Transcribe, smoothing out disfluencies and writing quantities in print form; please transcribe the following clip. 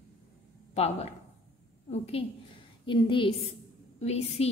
Power. Okay, in this we see.